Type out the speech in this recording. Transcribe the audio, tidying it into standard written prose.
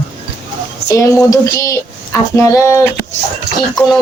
এ মধু কি আপনারা কি কোনো